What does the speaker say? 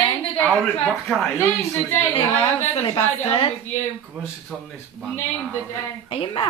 Name the day I'll rip back at you, Name the day that I have ever silly bastard. tried it on with you. Come and sit on this man. Name the day. Are you mad?